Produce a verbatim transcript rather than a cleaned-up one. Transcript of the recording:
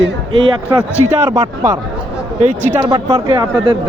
এই একটা চিটার বাটপার, এই চিটার বাটপারকে আপনাদের।